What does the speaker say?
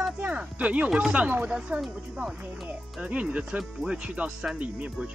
这样。对，因为我上为什么我的车你不去帮我贴一贴？因为你的车不会去到山里面，不会去。